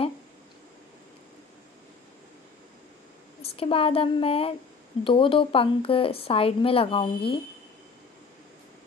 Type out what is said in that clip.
इसके बाद अब मैं दो दो पंख साइड में लगाऊंगी।